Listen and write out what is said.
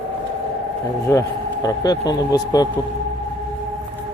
А вже ракетну небезпеку.